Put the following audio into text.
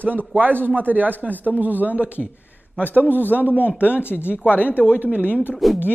Mostrando quais os materiais que nós estamos usando aqui. Nós estamos usando um montante de 48 milímetros e guia.